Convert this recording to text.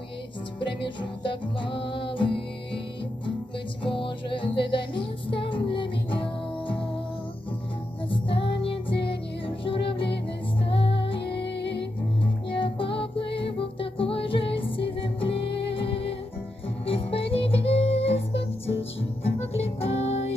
Есть промежуток малый, быть может, это место для меня. Настанет день, и журавлиной стаей я поплыву в такой же сизой мгле, и в небес по птичьи окликая.